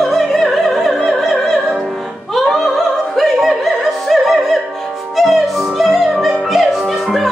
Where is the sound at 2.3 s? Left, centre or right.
Centre.